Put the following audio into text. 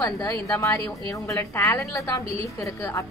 வந்து இந்த மாதிரி உங்களோட டேலண்ட்ல தான் பிலீஃப் இருக்கு.